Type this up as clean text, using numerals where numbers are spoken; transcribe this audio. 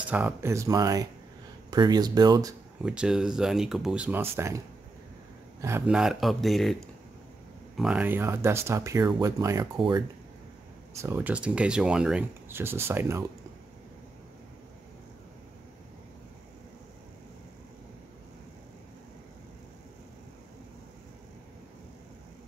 Desktop is my previous build, which is an EcoBoost Mustang. I have not updated my desktop here with my Accord, so just in case you're wondering, it's just a side note.